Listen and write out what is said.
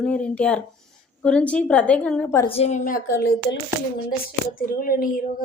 Junior NTR గురించి ప్రత్యేకంగా పరిచయం ఏమీ అక్కర్లేదు. తెలుగు ఫిలిం ఇండస్ట్రీలో తిరుగులేని హీరోగా.